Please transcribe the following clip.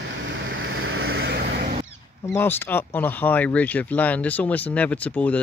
And whilst up on a high ridge of land, it's almost inevitable that